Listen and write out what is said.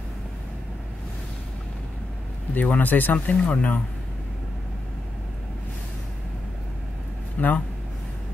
Do you want to say something or no? No?